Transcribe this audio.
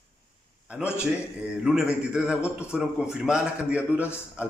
Anoche, lunes 23 de agosto, fueron confirmadas las candidaturas al